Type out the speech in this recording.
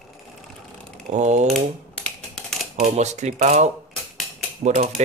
Oh, almost slip out. Both of them.